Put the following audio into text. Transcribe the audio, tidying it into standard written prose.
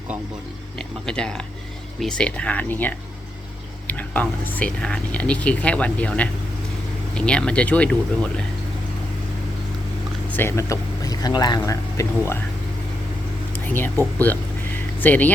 กองบนเนี่ยมันก็จะ มีเศษอาหารอย่างเงี้ย กล้องเศษอาหารอย่างเงี้ยอันนี้คือแค่วันเดียวนะ อย่างเงี้ยมันจะช่วยดูดไปหมดเลย เศษมันตกไปข้างล่างแล้วเป็นหัว อย่างเงี้ยพวกเปลือก เศษอย่างเงี้ย